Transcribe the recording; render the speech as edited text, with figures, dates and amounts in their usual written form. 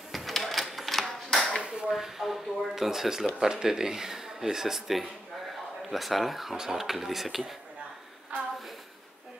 Entonces la parte de es la sala. Vamos a ver qué le dice aquí.